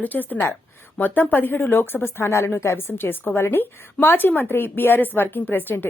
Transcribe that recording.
చేస్తున్నారు. మొత్తం 17 లోక్సభ స్థానాలను కైవసం చేసుకోవాలని మాజీ మంత్రి, BRS working president.